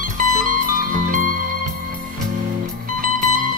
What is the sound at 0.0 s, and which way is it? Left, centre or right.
Music, right.